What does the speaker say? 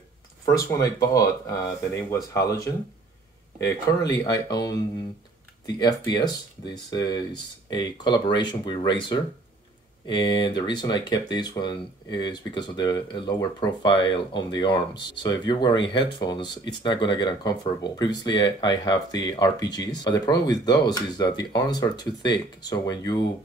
First one I bought, the name was Halogen. Currently I own the FPS. This is a collaboration with Razer. And the reason I kept this one is because of the lower profile on the arms. So if you're wearing headphones, it's not gonna get uncomfortable. Previously, I have the RPGs, but the problem with those is that the arms are too thick. So when you